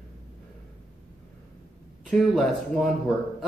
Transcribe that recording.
2, last one. We're